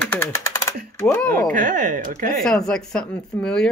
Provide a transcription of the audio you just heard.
Whoa. Okay. That sounds like something familiar.